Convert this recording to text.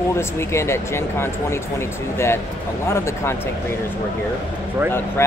Cool this weekend at Gen Con 2022 that a lot of the content creators were here. That's right.